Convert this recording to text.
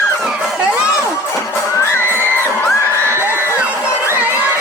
Hello.